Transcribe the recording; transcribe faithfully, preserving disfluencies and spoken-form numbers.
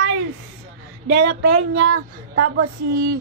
Miles De La Peña, tapos si